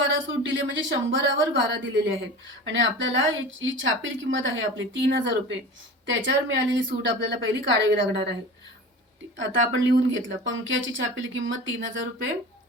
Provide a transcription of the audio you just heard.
12 सूट दिले म्हणजे 100वर 12 दिलेले आहेत आणि आपल्याला ही छापील किंमत आहे आपली 3000 रुपये. त्याच्यावर मिळालेली सूट आपल्याला पहिली काढावी लागणार आहे. आता आपण लिहून घेतलं, पंख्याची छापील किंमत 3000 रुपये.